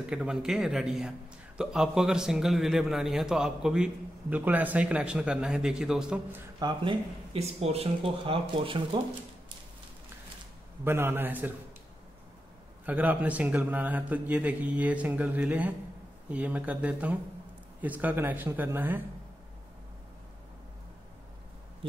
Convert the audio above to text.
Circuit बन के ready है। तो आपको अगर सिंगल रिले बनानी है तो आपको भी बिल्कुल ऐसा ही कनेक्शन करना है। देखिए दोस्तों, आपने इस पोर्शन को, हाफ पोर्शन को बनाना है सिर्फ। अगर आपने सिंगल बनाना है तो ये देखिए, ये सिंगल रिले है, ये मैं कर देता हूँ, इसका कनेक्शन करना है।